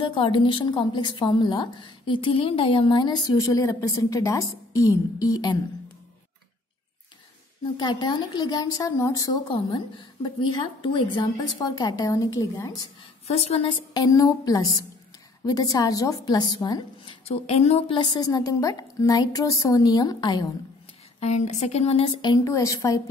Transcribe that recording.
The coordination complex formula, ethylene diamine is usually represented as EN. Now cationic ligands are not so common, but we have two examples for cationic ligands. First one is NO+ with a charge of +1. So NO+ is nothing but nitrosonium ion. And second one is N2H5+.